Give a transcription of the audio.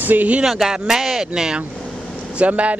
See, he done got mad now. Somebody.